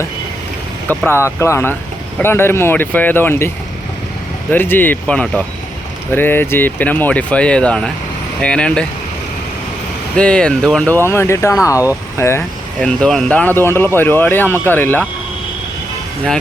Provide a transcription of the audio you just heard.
ഒക്കെ പ്രാക്കളാണ്. ഇവിടെ ഉണ്ട് ഒരു മോഡിഫൈ ചെയ്ത വണ്ടി. ഇതൊരു ജീപ്പാണ് കേട്ടോ. ഒരു ജീപ്പിനെ മോഡിഫൈ ചെയ്തതാണ്. എങ്ങനെയുണ്ട് ഇത്? എന്ത് കൊണ്ടുപോകാൻ വേണ്ടിയിട്ടാണാവോ? എന്താണ് ഇതുകൊണ്ടുള്ള പരിപാടി നമുക്കറിയില്ല. ഞാൻ.